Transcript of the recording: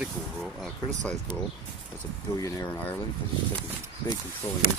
Criticized role as a billionaire in Ireland because he's taking big controlling.